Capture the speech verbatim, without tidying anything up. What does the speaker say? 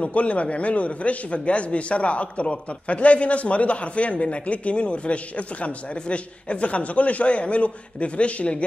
وكل ما بيعملوا refresh فالجهاز بيسرع أكتر وأكتر. فتلاقي في ناس مريضه حرفيا بأنها click يمين و refresh، إف خمسة refresh إف خمسة، كل شوية يعملوا refresh للجهاز.